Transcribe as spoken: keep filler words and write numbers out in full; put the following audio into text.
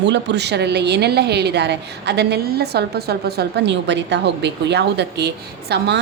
ಮೂಲಪುರುಷರೆಲ್ಲ ಏನೆಲ್ಲ ಹೇಳಿದ್ದಾರೆ ಅದನ್ನೆಲ್ಲ ಸ್ವಲ್ಪ ಸ್ವಲ್ಪ ಸ್ವಲ್ಪ ನೀವು ಬರಿತಾ ಹೋಗಬೇಕು. ಯಾವುದಕ್ಕೆ? ಸಮಾಜ.